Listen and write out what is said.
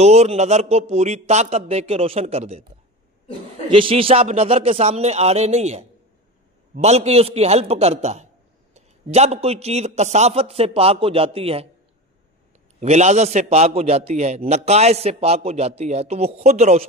नूर नज़र को पूरी ताकत दे के रोशन कर देता है। ये शीशा अब नज़र के सामने आड़े नहीं है, बल्कि उसकी हेल्प करता है। जब कोई चीज़ कसाफत से पाक हो जाती है, गिलाज़त से पाक हो जाती है, नकायस से पाक हो जाती है, तो वो खुद रोशन।